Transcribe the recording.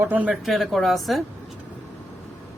Cotton ম্যাটেরিয়ালে করা আছে।